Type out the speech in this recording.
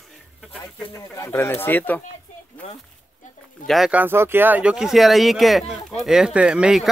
Renecito. Ya se cansó que ya, yo quisiera ahí que mexicano.